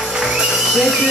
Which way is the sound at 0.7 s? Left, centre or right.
Centre.